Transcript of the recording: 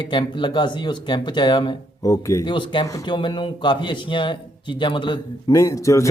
کیمپ لگا سی، اس کیمپ چ آیا میں۔ اوکے جی۔ تے اس کیمپ چوں مینوں کافی اچھیاں چیزاں مطلب۔ نہیں، چلو۔